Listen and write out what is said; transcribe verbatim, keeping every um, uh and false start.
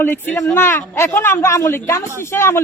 লীগ ছিলাম না, এখন আমরা আমলিক, ধানের শীষে আমলিক।